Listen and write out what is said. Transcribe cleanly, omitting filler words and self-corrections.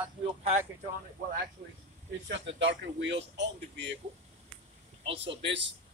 Wheel package on it. Well, actually, it's just the darker wheels on the vehicle. Also, this